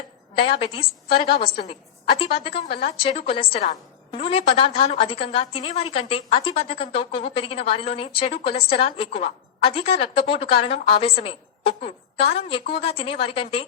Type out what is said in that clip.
Diabetes త్వరగా వస్తుంది. అతి బద్ధకం వల్ల చెడు కొలెస్టరాల్. నూనె పదార్థాలు అధికంగా తినేవారి కంటే అతి బద్ధకంతో కొవ్వు పెరిగిన వారిలోనే చెడు కొలెస్టరాల్ ఎక్కువ. అధిక రక్తపోటు కారణం ఆవేశమే. ఉప్పు, కారం ఎక్కువగా తినేవారి కంటే.